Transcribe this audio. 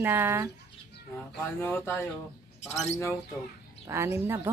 Na. Nakakain na ho tayo. Paanim na ho to. Paanim na ba?